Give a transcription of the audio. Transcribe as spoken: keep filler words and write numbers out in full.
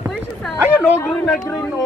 Ayun oh, green na green oh.